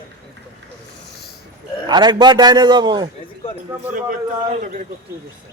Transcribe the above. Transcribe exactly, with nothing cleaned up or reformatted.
আরেকবার ডাইনে যাবো।